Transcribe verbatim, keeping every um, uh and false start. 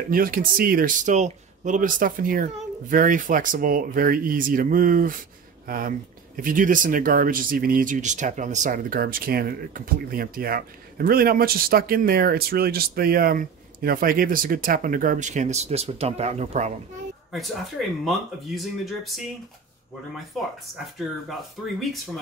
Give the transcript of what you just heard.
And you can see there's still a little bit of stuff in here. Very flexible, very easy to move. Um, if you do this in the garbage, it's even easier. You just tap it on the side of the garbage can and it completely empty out. And really not much is stuck in there. It's really just the, um, you know, if I gave this a good tap on the garbage can, this, this would dump out, no problem. All right, so after a month of using the Dripsy, what are my thoughts? After about three weeks from